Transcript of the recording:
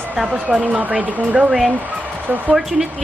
Tapos kung ano yung mga pwede kong gawin. So, fortunately,